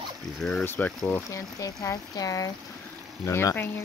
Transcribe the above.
Be very respectful. Can't stay past dark. No, not